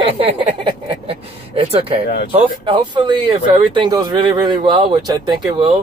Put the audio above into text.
It's okay. Yeah, hopefully, if everything goes really, really well, which I think it will,